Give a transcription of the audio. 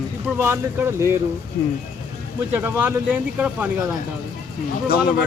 ఇప్పుడు వాళ్ళు ఇక్కడ లేరు. ముచ్చట వాళ్ళు లేనిది ఇక్కడ పని కదంటారు. ఇప్పుడు వాళ్ళు.